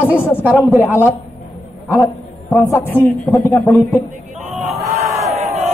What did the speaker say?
Sekarang menjadi alat transaksi kepentingan politik.